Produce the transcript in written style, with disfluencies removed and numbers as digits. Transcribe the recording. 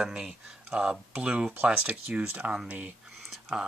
Than the blue plastic used on the